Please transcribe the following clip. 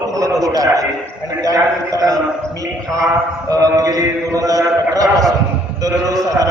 गोष्ट आहे आणि त्यानिमित्तानं मी हा गेले 2018पासून दररोज साधारण.